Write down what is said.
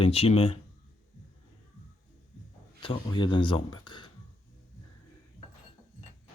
Kręcimy to o jeden ząbek.